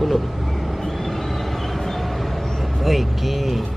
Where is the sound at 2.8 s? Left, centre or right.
Centre.